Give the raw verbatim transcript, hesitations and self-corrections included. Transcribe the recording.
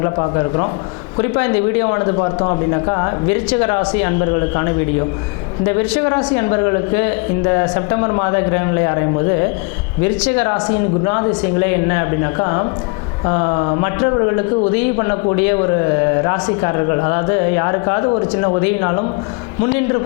பார்க்க இருக்கிறோம். குறிப்பாக இந்த வீடியோவானது பார்த்தோம் அப்படின்னாக்கா விருச்சிக ராசி அன்பர்களுக்கான வீடியோ. இந்த விருச்சிக ராசி அன்பர்களுக்கு இந்த செப்டம்பர் மாத கிரகநிலை அறையும் போது விருச்சிக ராசியின் குணாதிசயங்களே என்ன அப்படின்னாக்கா, மற்றவர்களுக்கு உதவி பண்ணக்கூடிய ஒரு ராசிக்காரர்கள். அதாவது யாருக்காவது ஒரு சின்ன உதவினாலும் முன்னின்று.